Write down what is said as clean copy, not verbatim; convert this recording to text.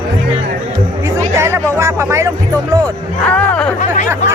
พี่สุขใจแล้วบอกว่าผ้าไหมลงขี้ตมโลด เออ